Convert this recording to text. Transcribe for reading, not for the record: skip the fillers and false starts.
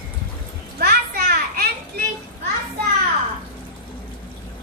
Wasser! Endlich Wasser!